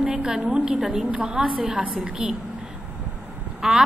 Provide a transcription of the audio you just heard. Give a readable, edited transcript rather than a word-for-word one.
ने कानून की तालीम कहाँ से हासिल की? आप।